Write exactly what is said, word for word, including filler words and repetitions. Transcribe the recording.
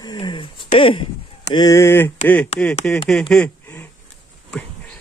Eh, eh, eh, eh, eh, eh, eh.